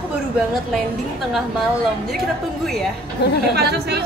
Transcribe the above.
Aku baru banget landing tengah malam, jadi kita tunggu ya. Ini pacar sekarang.